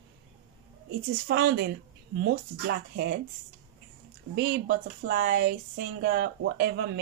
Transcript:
It is found in most blackheads, be it butterfly, singer, whatever.